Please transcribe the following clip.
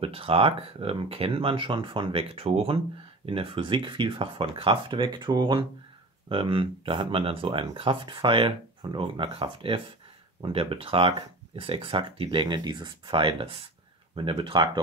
Betrag kennt man schon von Vektoren, in der Physik vielfach von Kraftvektoren. Da hat man dann so einen Kraftpfeil von irgendeiner Kraft F und der Betrag ist exakt die Länge dieses Pfeiles. Wenn der Betrag